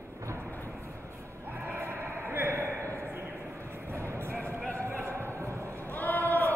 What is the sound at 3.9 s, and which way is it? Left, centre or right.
Music, right.